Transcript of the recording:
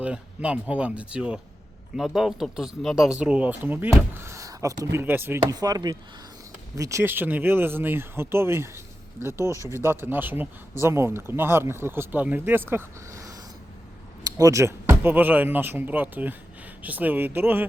Але нам голландець його надав, тобто надав з другого автомобіля. Автомобіль весь в рідній фарбі, відчищений, вилизаний, готовий для того, щоб віддати нашому замовнику. На гарних легкосплавних дисках. Отже, побажаємо нашому братові щасливої дороги.